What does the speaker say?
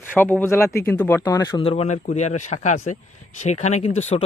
সব উপজেলাতেই কিন্তু বর্তমানে সুন্দরবনের কুরিয়ারের শাখা আছে, সেখানে কিন্তু ছোট।